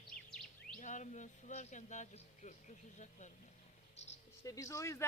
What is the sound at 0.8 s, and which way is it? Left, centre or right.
Speech, left.